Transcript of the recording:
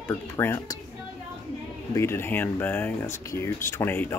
Leopard print beaded handbag. That's cute. It's $28.